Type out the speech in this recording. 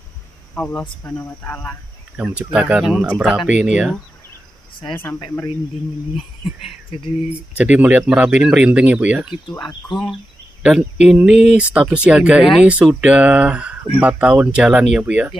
Allah Subhanahu wa Taala yang menciptakan Merapi ini ya. Saya sampai merinding ini. Jadi melihat Merapi ini merinding ya Bu ya. Begitu agung. Dan ini status siaga ini sudah 4 tahun jalan ya Bu ya.